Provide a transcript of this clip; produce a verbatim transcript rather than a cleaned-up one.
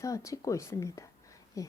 찍고 있습니다. 예.